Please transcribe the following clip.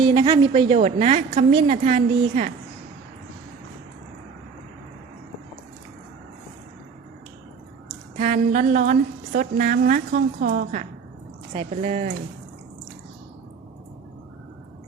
นะคะ มีประโยชน์นะขมิ้นนะทานดีค่ะ ทานร้อนๆซดน้ำนะคล่องคอค่ะ ใส่ไปเลย